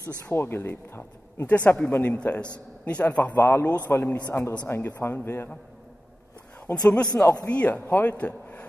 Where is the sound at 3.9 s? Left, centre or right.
Left.